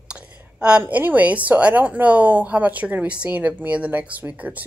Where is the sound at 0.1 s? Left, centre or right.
Centre.